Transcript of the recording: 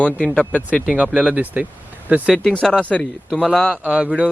2-3 टप्प्यात सेटिंग आपल्याला दिसते. तर सेटिंग सरासरी तुम्हाला व्हिडिओ.